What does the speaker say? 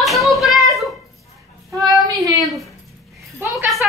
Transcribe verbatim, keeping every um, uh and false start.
Estamos presos! Ah, eu me rendo. Vamos caçar.